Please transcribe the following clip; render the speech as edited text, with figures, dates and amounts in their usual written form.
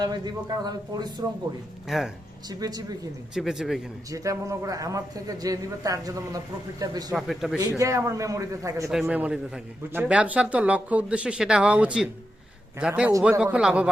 আমি দিব, কারণ আমি পরিশ্রম করি, চিপে চিপে কিনি। চিপে চিপে কিনে। যেটা মনে করে আমার থেকে যে নিবে তার জন্য মনে প্রফিটটা বেশি। প্রফিটটা বেশি হয়। এইটাই আমার মেমোরিতে থাকে সবসময়। এটাই মেমোরিতে থাকে। না, ব্যবসার তো লক্ষ্য উদ্দেশ্য সেটা হওয়া উচিত, যাতে উভয় পক্ষ লাভবান।